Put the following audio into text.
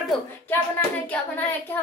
दो, क्या बनाना है, क्या बनाना है, क्या।